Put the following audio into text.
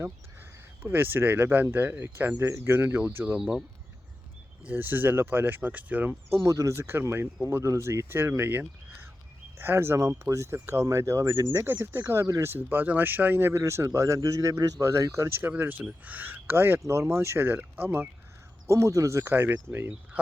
Bu vesileyle ben de kendi gönül yolculuğumu sizlerle paylaşmak istiyorum. Umudunuzu kırmayın, umudunuzu yitirmeyin. Her zaman pozitif kalmaya devam edin. Negatif de kalabilirsiniz. Bazen aşağı inebilirsiniz, bazen düz gidebilirsiniz, bazen yukarı çıkabilirsiniz. Gayet normal şeyler ama umudunuzu kaybetmeyin.